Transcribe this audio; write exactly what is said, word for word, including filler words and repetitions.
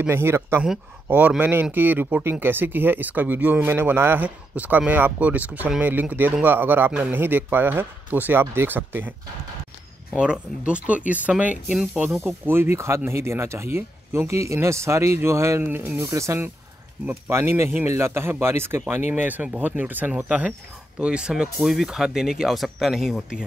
में ही रखता हूं। और मैंने इनकी रिपोर्टिंग कैसे की है इसका वीडियो भी मैंने बनाया है, उसका मैं आपको डिस्क्रिप्शन में लिंक दे दूंगा, अगर आपने नहीं देख पाया है तो उसे आप देख सकते हैं। और दोस्तों इस समय इन पौधों को कोई भी खाद नहीं देना चाहिए, क्योंकि इन्हें सारी जो है न्यूट्रिशन पानी में ही मिल जाता है। बारिश के पानी में इसमें बहुत न्यूट्रिशन होता है, तो इस समय कोई भी खाद देने की आवश्यकता नहीं होती है।